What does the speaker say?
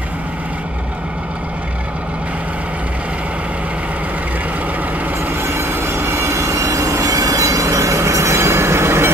(no speech)